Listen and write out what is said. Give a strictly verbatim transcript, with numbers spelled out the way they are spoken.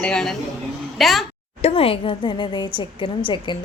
കാണാൻ. ഡാ. ഒട്ടും വൈകാതെ തന്നെ ദേ ചെക്കനും ചെക്കന്റെ.